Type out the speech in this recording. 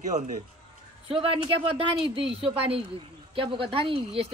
के भन्ने? सोपानी क्या पो धानी दुई सोपानी क्या पो धानी यस्तो।